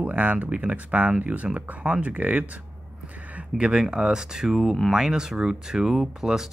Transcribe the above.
And we can expand using the conjugate, giving us 2 minus root 2 plus